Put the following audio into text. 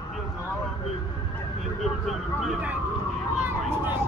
Every time we play.